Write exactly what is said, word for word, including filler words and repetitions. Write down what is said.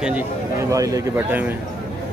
जी ये भाई लेके बैठे हुए हैं।